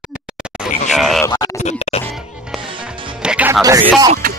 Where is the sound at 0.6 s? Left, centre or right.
Centre.